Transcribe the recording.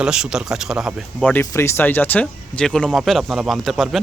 Colour সুতার কাজ করা হবে। Body free size আছে, যে কোনো মাপের আপনারা বানাতে পারবেন।